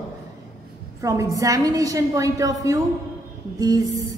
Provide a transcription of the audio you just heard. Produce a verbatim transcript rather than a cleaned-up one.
From examination point of view, these